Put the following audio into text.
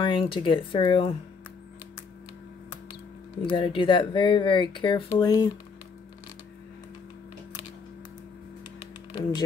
Trying to get through. You got to do that very, very carefully. I'm